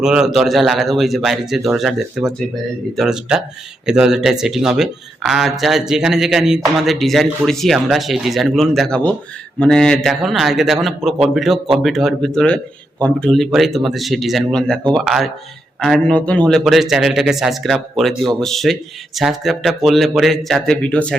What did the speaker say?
পুরো দরজা লাগা দেবো। এই যে বাইরের যে দরজা দেখতে পাচ্ছ, এই দরজাটায় সেটিং হবে। আর যা যেখানে যেখানে তোমাদের ডিজাইন করেছি আমরা, সেই ডিজাইনগুলো দেখাবো। মানে দেখাও না, আজকে দেখো না, পুরো কমপ্লিট হোক, কমপ্লিট হওয়ার ভিতরে কমপ্লিট হলে পরেই তোমাদের সেই ডিজাইনগুলো দেখাবো। আর আর নতুন হলে পরে চ্যানেলটাকে সাবস্ক্রাইব করে দিও অবশ্যই। সাবস্ক্রাইবটা করলে পরে যাতে ভিডিও।